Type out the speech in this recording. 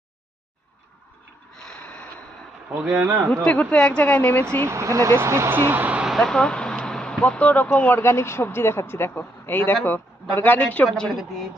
ঘুরতে ঘুরতে এক জায়গায় নেমেছি, এখানে রেস্ট নিচ্ছি। দেখো কত রকম অর্গানিক সবজি দেখাচ্ছি, দেখো এই দেখো অর্গানিক সবজি।